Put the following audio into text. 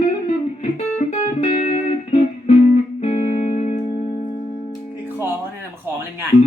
คือคอเขาเนี่ยคอมันเล่นง่าย